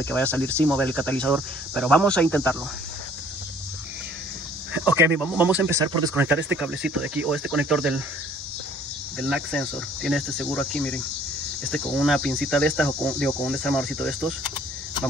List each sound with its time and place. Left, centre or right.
0.0 s cricket: centre
4.7 s cricket: centre
9.2 s cricket: centre